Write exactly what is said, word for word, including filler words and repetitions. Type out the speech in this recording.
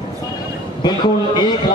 बिल्कुल एक।